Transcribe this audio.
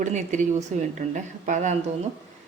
ഇവിടുന്ന് ഇത്തിരി ജ്യൂസ് വീണിട്ടുണ്ട്. അപ്പോൾ അതാണെന്ന് തോന്നുന്നു.